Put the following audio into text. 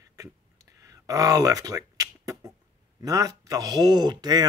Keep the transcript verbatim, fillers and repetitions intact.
Ah, oh, left click. Not the whole damn.